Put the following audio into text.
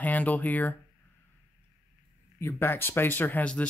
Handle here. Your backspacer has this